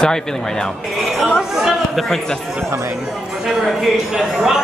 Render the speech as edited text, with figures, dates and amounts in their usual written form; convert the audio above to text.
So how are you feeling right now? The princesses are coming.